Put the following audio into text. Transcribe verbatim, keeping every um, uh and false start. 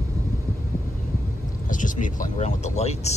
That's just me playing around with the lights.